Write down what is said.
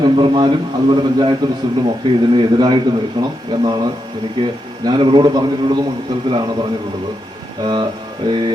മെമ്പർമാരും അതുപോലെ പഞ്ചായത്ത് പ്രസിഡന്റും ഒക്കെ ഇതിന് എതിരായിട്ട് നിൽക്കണം എന്നാണ് ഞാൻ ഇവരോട് പറഞ്ഞിട്ടുള്ളതും അത്തരത്തിലാണ് പറഞ്ഞിട്ടുള്ളത്. ഈ